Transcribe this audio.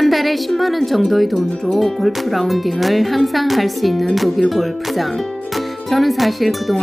한 달에 10만 원 정도의 돈으로 골프 라운딩을 항상 할 수 있는 독일 골프장. 저는 사실 그동안